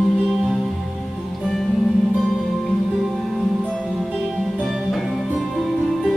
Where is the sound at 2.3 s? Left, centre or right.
Centre.